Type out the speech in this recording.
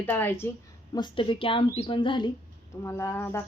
तळायची. मस्तपैकी आमटी पण झाली. तुम्हाला.